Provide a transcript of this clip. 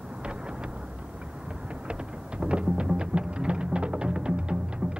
(no speech)